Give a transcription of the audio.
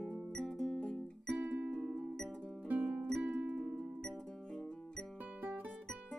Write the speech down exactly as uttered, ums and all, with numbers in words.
(no speech)